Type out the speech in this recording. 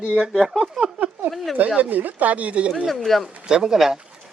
ดีครับเดี๋ยว มันเหลื่อม ใจเย็นนี่มันตาดีใจเย็น มัน นี่ เหลื่อม ใจมันก็นะ